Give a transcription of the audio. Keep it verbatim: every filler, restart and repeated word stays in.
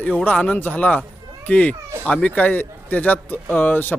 एवढा आनंद झाला की आम्ही काय त्याच्यात अ, शब्द.